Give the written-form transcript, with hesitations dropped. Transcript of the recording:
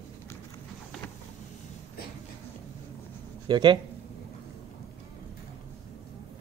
You okay?